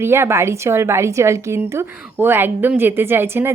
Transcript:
রিয়া বাড়ি চল বাড়ি চল, কিন্তু ও একদম যেতে চাইছে না।